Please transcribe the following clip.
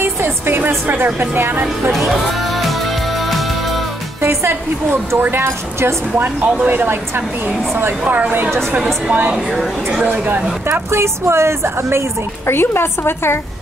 Place is famous for their banana pudding. They said people will DoorDash just one all the way to like Tempe, so like far away just for this one. It's really good. That place was amazing. Are you messing with her?